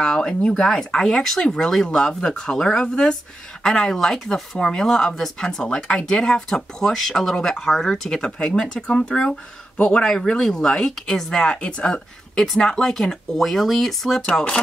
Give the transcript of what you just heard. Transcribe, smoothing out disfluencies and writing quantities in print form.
And you guys, I actually really love the color of this, and I like the formula of this pencil. Like, I did have to push a little bit harder to get the pigment to come through, but what I really like is that it's not like an oily slip. So